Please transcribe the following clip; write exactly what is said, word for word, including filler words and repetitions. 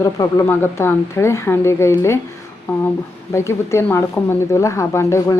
Problem ಆಗುತ್ತಾ ಅಂಥೇಳಿ. And ಈಗ ಇಲ್ಲಿ ಬೈಕಿ ಬುತ್ತಿ ಏನು ಮಾಡ್ಕೊಂಬಂದಿದ್ವಲ್ಲ, ಆ ಬಾಂಡೆಗಳ್ನ.